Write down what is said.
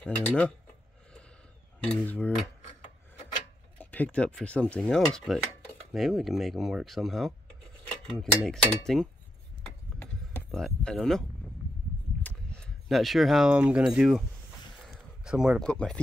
I don't know. These were picked up for something else, but maybe we can make them work somehow. We can make something, but I don't know. Not sure how I'm gonna do somewhere to put my feet.